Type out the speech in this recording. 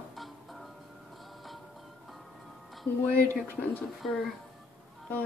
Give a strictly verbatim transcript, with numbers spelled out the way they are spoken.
Way too expensive for